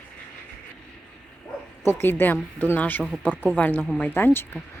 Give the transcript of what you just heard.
Поки йдемо до нашого паркувального майданчика,